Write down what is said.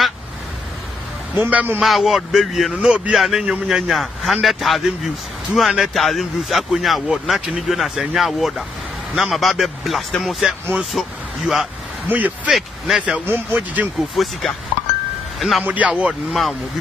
Mombɛ mo ma award bɛwie no na obi a ne nnwom nyanya 100,000 views, 200,000 views akɔnya award, na Twene Jonas anya award a, na ma ba bɛ blast mo sɛ mo nso you are mo yɛ fake, na sɛ mo gyegye nkurɔfoɔ sika na mo de award no ma mo.